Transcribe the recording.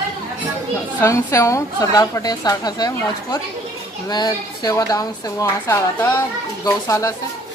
संघ से हूँ, सरदार पटेल शाखा से, मौजपुर। मैं सेवाधाम से वहाँ से आ रहा था, गौशाला से।